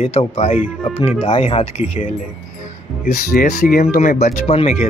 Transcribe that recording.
ये तो भाई अपनी दाएं हाथ की खेल है। इस जैसी गेम तो मैं बचपन में खेल।